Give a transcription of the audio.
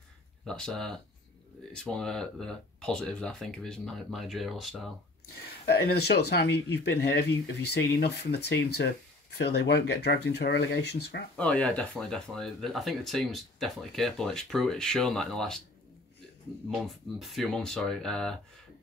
It's one of the positives, I think, of his managerial style. And in the short time you've been here, have you seen enough from the team to feel they won't get dragged into a relegation scrap? Oh yeah, definitely, definitely. I think the team's definitely capable. It's shown that in the last few months. Sorry.